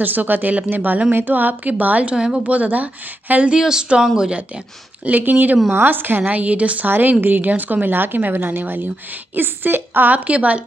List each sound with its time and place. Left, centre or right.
0.0 s a woman's voice: right
2.1 s speech: centre
2.4 s a woman's voice: right
3.5 s speech: centre
5.0 s a woman's voice: right
6.2 s a woman's voice: right
6.9 s a woman's voice: right